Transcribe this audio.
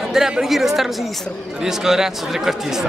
Andrea Brachino, esterno sinistro. Tedesco Lorenzo, trequartista.